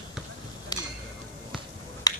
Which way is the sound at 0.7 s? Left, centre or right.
Centre.